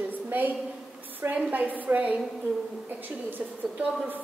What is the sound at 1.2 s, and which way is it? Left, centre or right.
Speech, right.